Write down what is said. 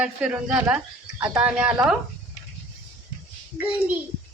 फिरून झाला, आता आम्ही आलो घरी.